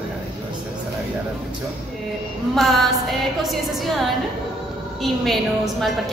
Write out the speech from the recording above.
Esta Navidad la reflexión. Más conciencia ciudadana y menos mal parqueado.